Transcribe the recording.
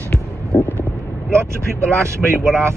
Lots of people ask me what I